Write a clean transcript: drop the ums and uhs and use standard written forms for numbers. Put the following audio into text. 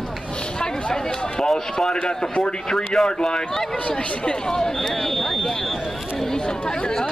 Ball is spotted at the 43-yard line.